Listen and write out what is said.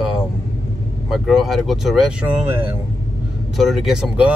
My girl had to go to the restroom and told her to get some gum.